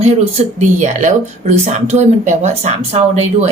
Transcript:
ให้รู้สึกดีอะแล้วหรือสามถ้วยมันแปลว่าสามเศร้าได้ด้วย